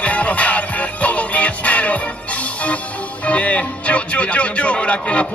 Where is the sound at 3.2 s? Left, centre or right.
Left.